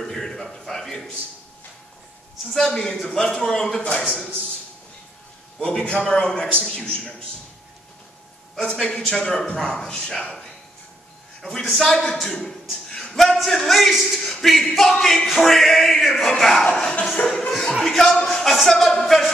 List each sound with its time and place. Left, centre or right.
0.0 s a sound: centre
2.4 s a man's voice: centre
5.6 s a man's voice: centre
8.5 s a man's voice: centre
11.4 s a man's voice: centre
13.7 s a sound: centre
17.1 s a man's voice: centre